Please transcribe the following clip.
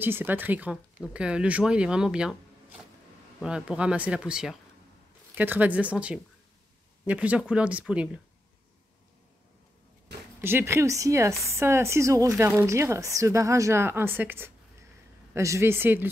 C'est pas très grand. Donc le joint, il est vraiment bien. Voilà, pour ramasser la poussière. 99 centimes. Il y a plusieurs couleurs disponibles. J'ai pris aussi à 6 euros, je vais arrondir, ce barrage à insectes. Je vais essayer de